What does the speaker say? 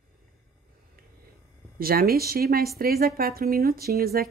Já mexi mais 3 a 4 minutinhos aqui.